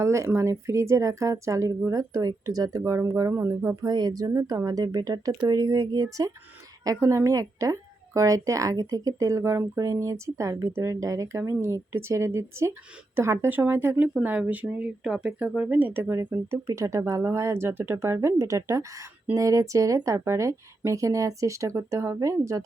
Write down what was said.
মানে ফ্রিজে রাখা চালের গুঁড়া, তো একটু যাতে গরম গরম অনুভব হয় এর জন্য। তো আমাদের বেটারটা তৈরি হয়ে গিয়েছে। এখন আমি একটা কড়াইতে আগে থেকে তেল গরম করে নিয়েছি, তার ভিতরে ডাইরেক্ট আমি নিয়ে একটু ছেড়ে দিচ্ছি। তো হাঁটার সময় থাকলে 15-20 মিনিট একটু অপেক্ষা করবেন, এতে করে কিন্তু পিঠাটা ভালো হয়। আর যতটা পারবেন বেটারটা নেড়ে চেড়ে তারপরে মেখে নেওয়ার চেষ্টা করতে হবে। যত